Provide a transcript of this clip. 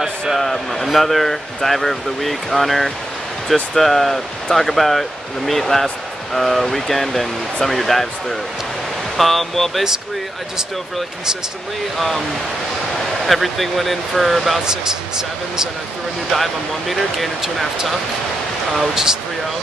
Another Diver of the Week honor. Just talk about the meet last weekend and some of your dives through it. Well, basically, I just dove really consistently. Everything went in for about 6s and 7s, and I threw a new dive on 1 meter, gained a 2.5 tuck, which is 3.0.